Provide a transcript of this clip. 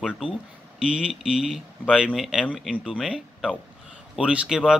Equal to E E by में M into में tau. और इसके बाद।